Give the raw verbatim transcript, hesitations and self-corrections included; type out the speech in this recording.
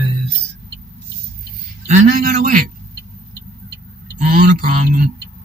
And I gotta wait. Not a problem.